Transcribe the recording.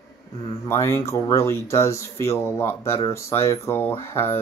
My ankle really does feel a lot better. Sayako